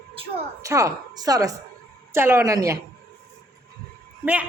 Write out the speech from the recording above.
6. 6. સરસ. ચાલો અનન્યા, મેં.